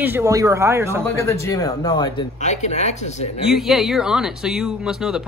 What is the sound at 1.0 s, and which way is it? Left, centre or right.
Speech, centre.